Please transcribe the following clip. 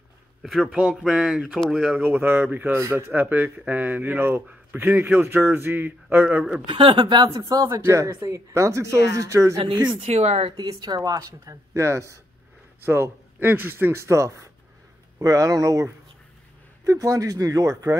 If you're a punk man, you totally got to go with her because that's epic. And, you know, Bikini Kill's Jersey. Or Bouncing Souls are Jersey. Yeah. Bouncing Souls is Jersey. And these two are Washington. Yes. So, interesting stuff. Where I don't know where. I think Blondie's New York, right?